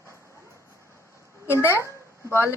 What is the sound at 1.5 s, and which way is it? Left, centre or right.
Speech, left.